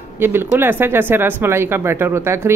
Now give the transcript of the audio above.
ये बिल्कुल ऐसा जैसे रस मलाई का बैटर होता है।